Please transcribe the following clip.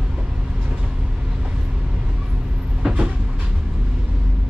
(no speech)